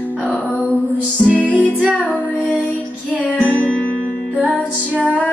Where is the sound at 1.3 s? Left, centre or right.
Centre.